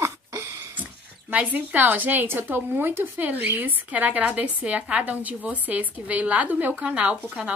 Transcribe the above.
Mas então, gente, eu tô muito feliz. Quero agradecer a cada um de vocês que veio lá do meu canal pro canal.